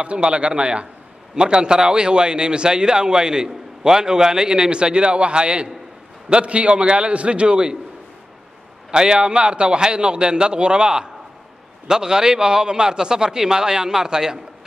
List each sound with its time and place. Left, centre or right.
0.0 s a man's voice: right
8.9 s a man's voice: right